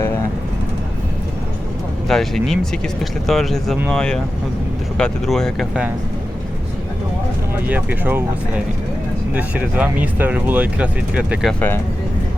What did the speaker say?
Далі німці якісь пішли теж за мною, ну, шукати друге кафе. І я пішов у цей. Десь через два міста вже було якраз відкрите кафе.